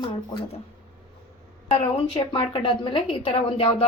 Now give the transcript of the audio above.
ಮಾಡ್ಕೊಳ್ಳೋದು. Round shape ಮಾಡ್ಕೊಂಡಾದ್ಮೇಲೆ ಈ ಥರ ಒಂದು ಯಾವ್ದಾದ್ರು.